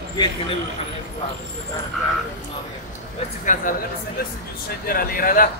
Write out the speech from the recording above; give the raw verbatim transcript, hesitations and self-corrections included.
Geedka Nebi Maxamed ay kula hadlay. Masjidkaasaa laga dhisay, Masjid Shajara la yihahdaa.